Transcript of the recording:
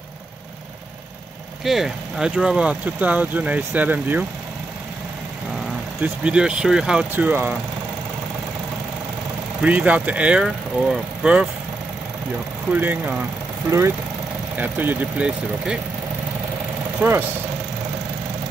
Okay, I drive a 2008 Saturn Vue. This video show you how to breathe out the air or burp your cooling fluid after you replace it, okay? First,